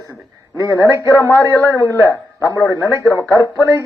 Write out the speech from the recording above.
நீங்க நினைக்கிற மாதிரி எல்லாம் இவங்க இல்ல, நம்மளோட நினைக்கிற கற்பனை.